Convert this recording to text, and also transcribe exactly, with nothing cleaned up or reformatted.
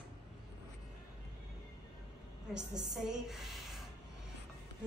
There's the safe.